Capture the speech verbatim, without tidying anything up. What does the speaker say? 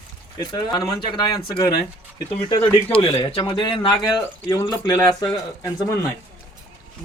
इथं हनुमान जगदाळे यांचं घर आहे. इथं विटाचा ढीग ठेवलेला आहे. याच्यामध्ये नाग येऊन लपलेला आहे असं यांचं म्हणणं आहे.